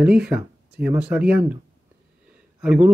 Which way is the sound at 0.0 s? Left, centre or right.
Centre.